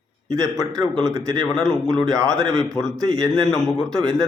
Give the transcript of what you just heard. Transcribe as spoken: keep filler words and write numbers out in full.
இதை பற்றி உங்களுக்கு தெரிய வேணால் உங்களுடைய ஆதரவை பொறுத்து என்னென்ன முகூர்த்தம் எந்த.